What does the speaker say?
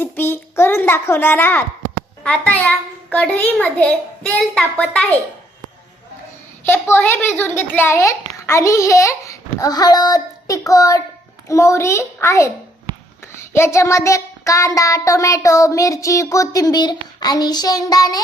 Recipe करून दाखवणार आहात. आता या कढईमध्ये तेल तापत आहे. हे पोहे भिजवून घेतले आहेत आणि हे हळद, तिखट, मोहरी आहेत. याच्यामध्ये कांदा, टोमॅटो, मिरची, कोथिंबीर आणि शेंगदाणे.